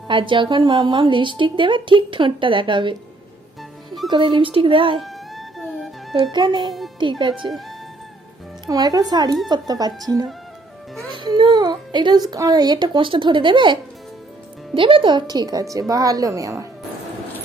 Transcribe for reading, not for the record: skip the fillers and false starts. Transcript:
আর যখন মাম্মাম লিপস্টিক দেবে ঠিক ঠোঁটটা দেখাবে। কোথায় লিপস্টিক দেয়? ওখানে। ঠিক আছে, আমার একটা শাড়ি পরতে পারছি না। না, এটা কোঁচটা ধরে দেবে, দেবে তো? ঠিক আছে, ভালো মেয়ে আমার।